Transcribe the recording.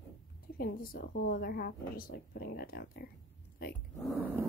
Taking this whole other half and just like putting that down there. Like.